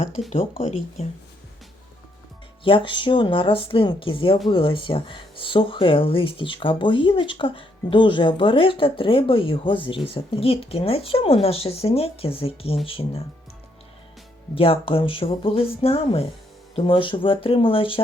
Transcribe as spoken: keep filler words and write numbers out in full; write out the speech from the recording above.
До коріння. Якщо на рослинці з'явилося сухе листячко або гілочка, дуже обережно треба його зрізати. Дітки, на цьому наше заняття закінчено. Дякуємо, що ви були з нами. Думаю, що ви отримали.